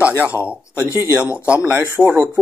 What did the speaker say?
大家好，本期节目咱们来说说。